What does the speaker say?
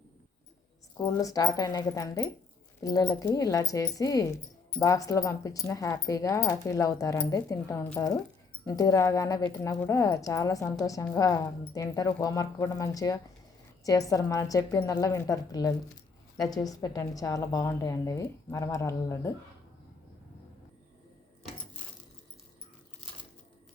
స్కూళ్ళు స్టార్ట్ అయినాయి కదండి, పిల్లలకి ఇలా చేసి బాక్స్లో పంపించిన హ్యాపీగా ఫీల్ అవుతారండి, తింటూ ఉంటారు. ఇంటికి రాగానే పెట్టినా కూడా చాలా సంతోషంగా తింటారు. హోంవర్క్ కూడా మంచిగా చేస్తారు, మనం చెప్పిందల్లా వింటారు పిల్లలు. ఇలా చేసి పెట్టండి, చాలా బాగుంటాయండి ఇవి మరమరాల లడ్డు.